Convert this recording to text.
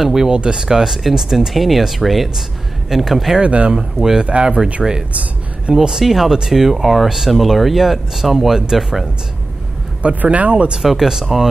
We will discuss instantaneous rates and compare them with average rates. And we'll see how the two are similar yet somewhat different. But for now, let's focus on